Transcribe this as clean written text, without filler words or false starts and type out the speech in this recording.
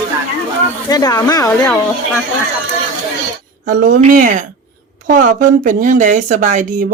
แม่ดาวมาเอาแล้ว ฮัลโหลแม่ พ่อเพิ่นเป็นจั่งใด สบายดี